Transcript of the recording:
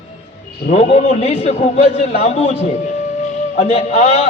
રોગોનું લિસ્ટ ખૂબ જ લાંબુ છે અને આ.